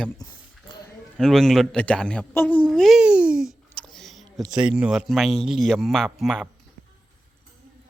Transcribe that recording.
ครับ เบิ่งรถอาจารย์ครับ โอ้ย ใส่หนวดใหม่เหลี่ยมมาบมาบ